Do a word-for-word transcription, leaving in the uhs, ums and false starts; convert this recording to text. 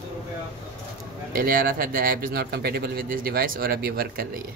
पहले आ रहा था the app is not compatible with this device और अब ये वर्क कर रही है।